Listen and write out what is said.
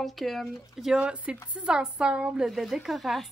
Donc, il y a ces petits ensembles de décoration.